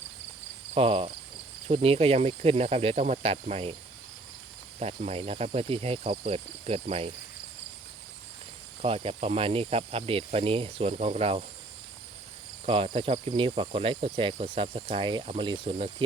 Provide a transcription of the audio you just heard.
ก็ ชุดนี้ก็ยังไม่ขึ้นนะครับ เดี๋ยวต้องมาตัดใหม่ ตัดใหม่นะครับ เพื่อที่ให้เขาเปิดเกิดใหม่ ก็จะประมาณนี้ครับ อัปเดตวันนี้สวนของเรา ก็ถ้าชอบคลิปนี้ฝากกดไลค์กดแชร์กด Subscribe อมรินทร์สวนเที่ยว